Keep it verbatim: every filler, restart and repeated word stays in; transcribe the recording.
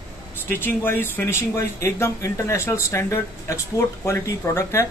Stitching wise, finishing wise एकदम international standard export quality product है।